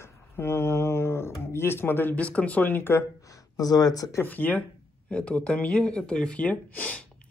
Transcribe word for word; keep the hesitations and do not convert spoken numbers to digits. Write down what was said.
Есть модель без консольника, называется эф е. Это вот эм е, это эф е.